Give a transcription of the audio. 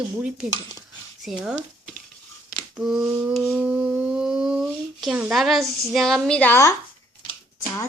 몰입해서 보세요. 뿡, 그냥 날아서 지나갑니다. 자,